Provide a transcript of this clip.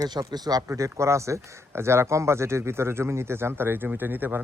সবকিছু up to date করা আছে। যারা কম বাজেটের ভিতরে জমি নিতে চান তারা এই জমিটা নিতে পারেন।